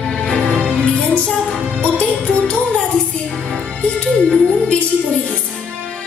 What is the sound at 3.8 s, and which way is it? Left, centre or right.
Music, left.